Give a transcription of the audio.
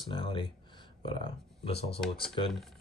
Personality, but this also looks good.